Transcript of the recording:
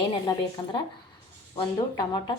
ಏನೆಲ್ಲ ಬೇಕಂದ್ರೆ ಒಂದು ಟೊಮೊಟೊ.